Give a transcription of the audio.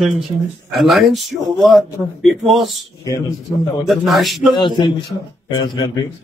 Alliance जो हुआ, it was the national.